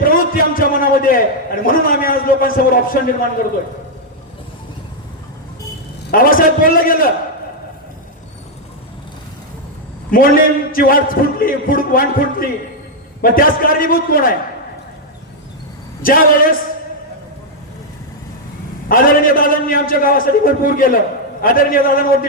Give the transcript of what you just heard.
प्रवृत्ती आमच्या मनामध्ये आहे आणि म्हणून आम्ही आज लोकांसमोर ऑप्शन निर्माण करतोय. बाबासाहेब बोललं गेलं, मोडनिंबची वाट फुटली, वाट फुटली, मग त्यास कारणीभूत कोण आहे? ज्या वेळेस आदरणीय दादांनी आमच्या गावासाठी भरपूर केलं, आदरणीय दादांवरती.